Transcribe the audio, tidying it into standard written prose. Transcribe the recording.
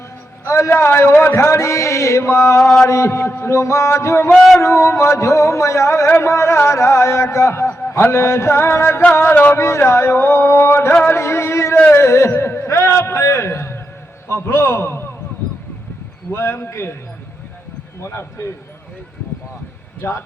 અલ્યા ઓઢણી મારી રૂમા ઝુમ રૂમ ઝુમ આવે મારા રાયક, હલે જાણ ગારો વિરાયો ઢળી રે. એ ભાઈ, અભળો, હું એમ કે મોના જાત.